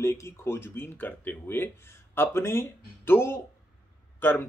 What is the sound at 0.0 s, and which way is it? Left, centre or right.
Speech, left.